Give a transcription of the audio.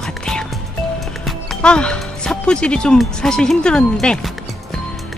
같아요. 아, 사포질이 좀 사실 힘들었는데.